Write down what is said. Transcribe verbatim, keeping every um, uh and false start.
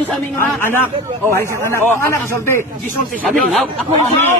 Sa amin Ang anak. Oh, ay siyang anak. Ang anak gisulti. Gisulti sa Dios. Paminaw. Ako.